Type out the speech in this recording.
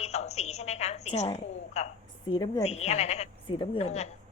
สองสีใช่ไหมคะ สีชมพูกับ สีน้ำเงิน สีอะไรนะคะ สีน้ำเงิน น้ำเงิน